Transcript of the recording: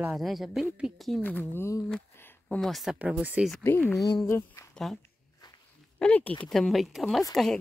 Laranja, bem pequenininho. Vou mostrar pra vocês, bem lindo, tá? Olha aqui que tamanho, tá mais carregado.